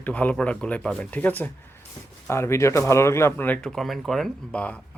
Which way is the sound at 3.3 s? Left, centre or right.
Left.